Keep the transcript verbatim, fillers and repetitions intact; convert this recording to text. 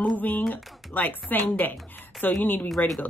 Moving like same day. So you need to be ready to go.